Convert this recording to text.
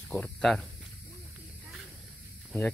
Cortar. Ya.